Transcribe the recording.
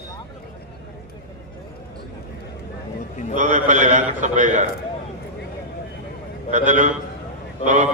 సోమేపల్లి వెంకట సుబ్బయ్య గారు, పెద్దలు.